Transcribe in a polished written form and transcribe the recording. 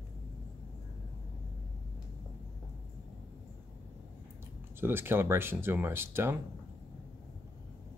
So this calibration's almost done.